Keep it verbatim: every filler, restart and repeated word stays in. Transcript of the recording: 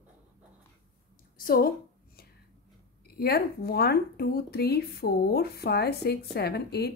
So here one, two, three, four, five, six, seven, eight.